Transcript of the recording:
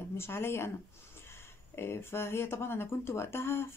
مش عليا أنا. فهي طبعا أنا كنت وقتها.